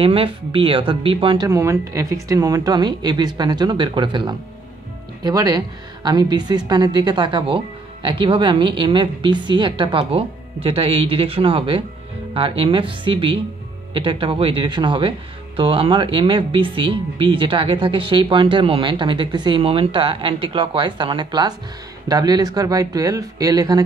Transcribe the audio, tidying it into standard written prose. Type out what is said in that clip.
MFBA অর্থাৎ B পয়েন্টের moment, fixed in মোমেন্টও আমি এবি স্প্যানের জন্য বের করে ফেললাম। এবারে আমি বিসি স্প্যানের দিকে তাকাবো। একইভাবে আমি MFBC একটা পাবো যেটা এই ডিরেকশনে হবে, আর MFCB এটা একটা পাবো এই ডিরেকশনে হবে। তো আমার MFBC B যেটা আগে থাকে সেই পয়েন্টের মোমেন্ট আমি দেখতেছি এই মোমেন্টটা অ্যান্টি ক্লকওয়াইজ, তার মানে plus WL square by 12, L এখানে।